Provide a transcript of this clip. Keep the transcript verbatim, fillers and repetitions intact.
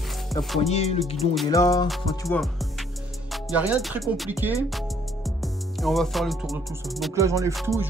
La poignée, le guidon il est là. Enfin tu vois, il n'y a rien de très compliqué. Et on va faire le tour de tout ça. Donc là j'enlève tout et je